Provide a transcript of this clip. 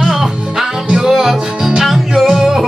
I'm yours, I'm yours.